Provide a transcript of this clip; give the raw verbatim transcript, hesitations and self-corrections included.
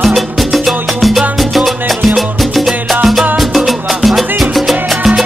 Soy un canto negro, mi amor, de la madrugada. Así.